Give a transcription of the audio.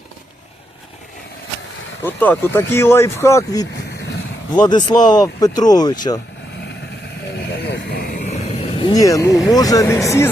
Отак, отакий лайфхак від Владислава Петровича. Ні, ну може не всі.